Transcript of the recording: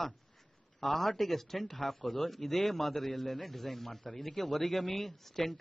ಆ ಹಾರ್ಟಿಗೆ ಸ್ಟೆಂಟ್ ಹಾಕೋದು ಇದೇ ಮಾದರಿಯಲ್ಲೇನೆ ಡಿಸೈನ್ ಮಾಡ್ತಾರೆ. ಇದಕ್ಕೆ ಒರಿಗಮಿ ಸ್ಟೆಂಟ್.